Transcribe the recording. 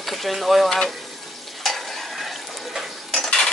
Could drain the oil out.